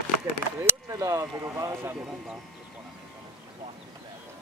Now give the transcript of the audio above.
Skal vi drive den, eller vil du bare?